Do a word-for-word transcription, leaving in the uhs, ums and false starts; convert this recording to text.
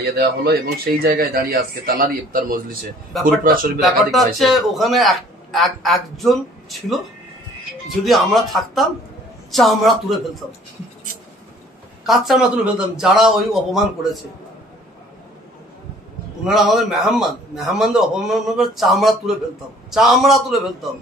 দেওয়া হলো এবং সেই জায়গায় দাঁড়িয়ে আজকে তানারই ইফতার মজলিসে ফুরফুরা শরীফের একাধিক ভাই হচ্ছে ওখানে এক একজন ছিল, যদি আমরা থাকতাম চামড়া তুলে ফেলতাম। কার চামড়া তুলে ফেলতাম? যারা ওই অপমান করেছে, ওনারা আমাদের মেহমান, মেহমানদের অপমান করে চামড়া তুলে ফেলতাম, চামড়া তুলে ফেলতাম।